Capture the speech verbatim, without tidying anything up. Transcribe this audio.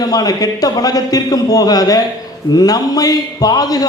விதமான கெட்ட பழக்கத்திற்கும் போகாத நம்மை பாதுகா.